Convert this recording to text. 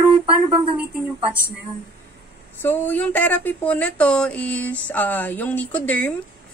Pero paano bang gamitin yung patch na yun? So, yung therapy po nito is yung Nicoderm.